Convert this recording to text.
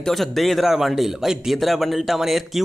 দেখতে পাচ্ছ দেদরার বান্ডিল। ভাই দেদরার বান্ডিলটা মানে এর কি।